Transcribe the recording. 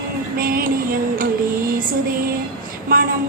மேனியெங்கும் வீசுதே மனம்.